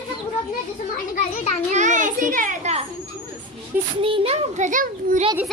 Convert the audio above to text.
पूरा अपना जिस्म बाहर निकाल के टांगे। हाँ, ऐसे ही करा था इसने ना, पता पूरा।